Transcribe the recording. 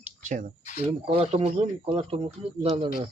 ছেড়ে দাও। এরকম কলারটা মতন, কলারটা মতন, না না না।